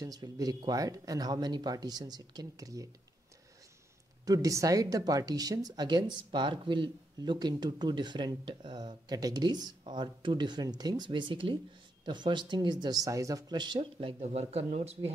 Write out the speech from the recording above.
Will be required and how many partitions it can create. To decide the partitions, again Spark will look into two different categories or two different things basically. The first thing is the size of cluster, like the worker nodes we